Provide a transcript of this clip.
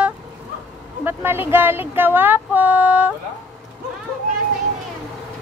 Ba't maligalig ka, Wapo?